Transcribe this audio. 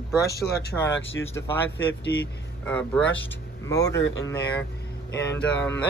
Brushed electronics, used a 550 brushed motor in there, and